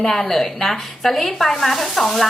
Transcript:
น่ๆเลยนะสลี่ไปมาทั้งสองร้